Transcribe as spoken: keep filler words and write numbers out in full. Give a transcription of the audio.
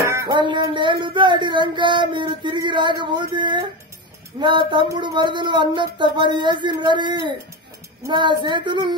పన్నెండేళ్లు దాటినాక మీరు తిరిగి రాకపోతే నా తమ్ముడు వరదలు అన్నత్త పని చేసిండ్రని నా చేతులు.